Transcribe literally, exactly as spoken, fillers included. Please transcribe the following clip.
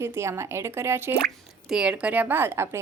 તે આમાં એડ કર્યા છે. તે એડ કર્યા બાદ આપણે.